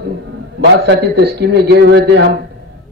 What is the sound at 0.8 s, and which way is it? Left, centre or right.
Speech, right.